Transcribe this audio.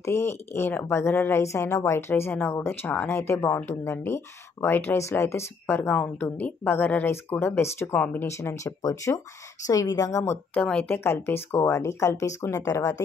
అయితే బగారా రైస్ అయినా white rice అయినా కూడా చాలా అయితే బాగుంటుందండి. వైట్ రైస్లో అయితే సూపర్గా ఉంటుంది. బగారా రైస్ కూడా బెస్ట్ కాంబినేషన్ అని చెప్పొచ్చు. సో ఈ విధంగా మొత్తం అయితే కలిపేసుకోవాలి. కలిపేసుకున్న తర్వాత.